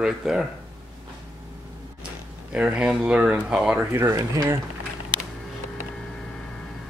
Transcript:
Right there. Air handler and hot water heater in here.